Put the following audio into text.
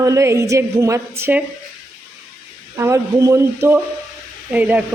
হলো এই যে ঘুমাচ্ছে আমার ঘুমন্ত, এই দেখো।